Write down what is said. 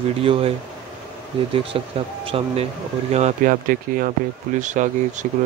Video है, ये देख सकते हैं आप सामने। और यहाँ पे आप देखिए, यहाँ पे पुलिस आगे।